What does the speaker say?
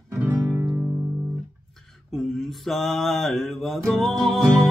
Un Salvador.